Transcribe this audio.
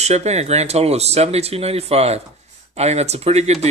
Shipping, a grand total of $72.95. I think that's a pretty good deal.